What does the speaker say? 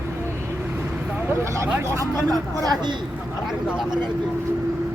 তাহলে আমি 10টা মিনিট পরে আসি, আর আগুনটা আমার গাড়িতে।